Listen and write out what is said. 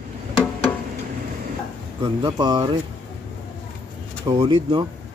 Ganda pare. Solid, no?